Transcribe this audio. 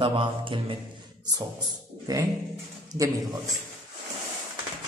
طبعا كلمة socks. Okay، جميل خالص.